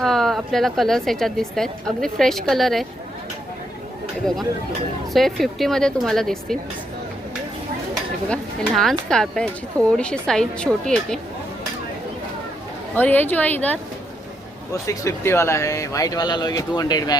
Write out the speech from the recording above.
आपल्याला कलर्स ह्याच्यात दिसत आहेत. अगदी फ्रेश कलर आहेत. हे बघा, सो हे 50मध्ये तुम्हाला दिसतील. हे बघा, हे लहान स्कार्फ आहे, याची थोडीशी साईज छोटी येते. और ये जो है इधर? वो 650 वाला है. व्हाइट वाला लोगे 200 में.